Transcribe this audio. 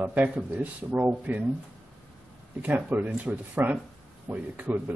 Back of this, a roll pin. You can't put it in through the front. Well, you could, but